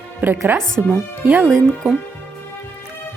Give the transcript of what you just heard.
Прикрасимо ялинку.